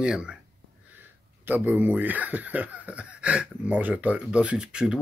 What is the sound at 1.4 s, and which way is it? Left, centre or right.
Speech, centre.